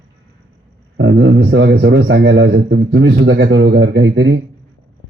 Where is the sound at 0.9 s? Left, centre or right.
Right.